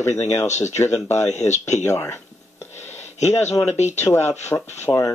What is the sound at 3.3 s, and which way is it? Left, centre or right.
Speech, left.